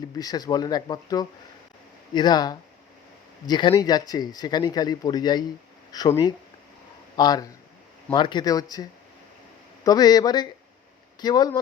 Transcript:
বিশ্বাস বলেন, একমাত্র এরা যেখানেই যাচ্ছে সেখানেই খালি পরিযায়ী শ্রমিক আর মার খেতে হচ্ছে। তবে এবারে কেবলমাত্র।